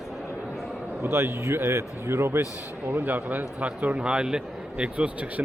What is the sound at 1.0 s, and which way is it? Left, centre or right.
A man's voice, right.